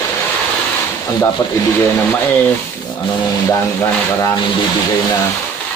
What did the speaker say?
Ang dapat ibigay ng mais, anong gaano karaming bibigay na.